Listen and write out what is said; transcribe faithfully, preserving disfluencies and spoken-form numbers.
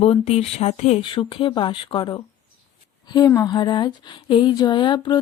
অবন্তীর সাথে সুখে বাস করো। হে মহারাজ, এই জয়াব্রত।